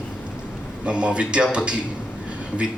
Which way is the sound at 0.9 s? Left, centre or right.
Right.